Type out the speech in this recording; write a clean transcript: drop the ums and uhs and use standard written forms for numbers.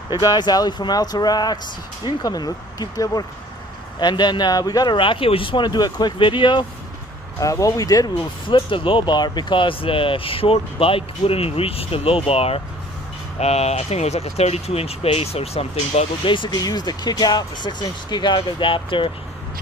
Hey guys, Ali from Altairacks. You can come and look, keep the work. And then we got a rack here. We just want to do a quick video. What we did, we flipped the low bar because the short bike wouldn't reach the low bar. I think it was like a 32-inch base or something, but we basically used the kick out, the 6-inch kick out adapter.